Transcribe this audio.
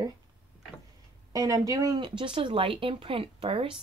And I'm doing just a light imprint first.